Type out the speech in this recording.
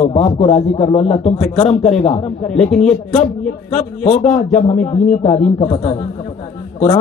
बाप को राजी कर लो, अल्लाह तुम पे करम करेगा। लेकिन ये कब कब होगा? जब हमें दीनी तालीम का पता हो। कुरान।